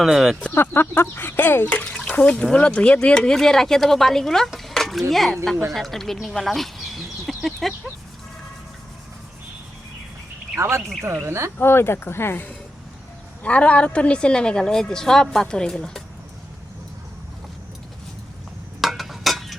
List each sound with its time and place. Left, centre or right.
0.0 s speech: centre
0.5 s speech: left
1.9 s water: centre
2.3 s a woman's voice: centre
6.3 s a sound: centre
10.6 s speech: right
11.5 s speech: left
13.4 s a woman's voice: left
18.8 s a sound: centre